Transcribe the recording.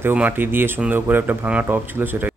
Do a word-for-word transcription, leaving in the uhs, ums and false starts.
তেও মাটি দিয়ে সুন্দর করে একটা ভাঙা টব ছিল সেটা।